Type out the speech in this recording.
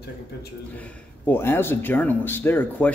Taking pictures. Well, as a journalist, there are questions.